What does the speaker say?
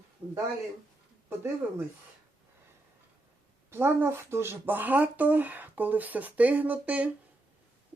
Далі подивимось. Планів дуже багато, коли все встигнути.